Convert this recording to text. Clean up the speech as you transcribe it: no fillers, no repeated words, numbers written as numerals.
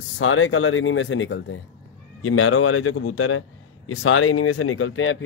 सारे कलर इन्हीं में से निकलते हैं। ये मैरो वाले जो कबूतर हैं ये सारे इन्हीं में से निकलते हैं।